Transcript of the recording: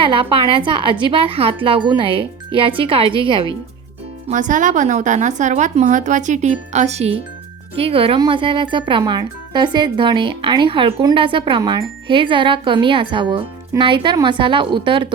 त्याला पाण्याचा अजिबात हात लागू नये याची काळजी घ्यावी. मसाला बनवताना सर्वात महत्त्वाची टीप अशी की गरम मसाल्याचं प्रमाण तसेच धणे आणि हळकुंडाचं प्रमाण हे जरा कमी असावं, नाहीतर मसाला उतरतो.